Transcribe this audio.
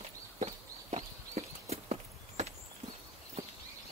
(no speech)